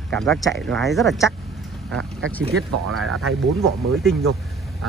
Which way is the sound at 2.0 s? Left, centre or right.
Right.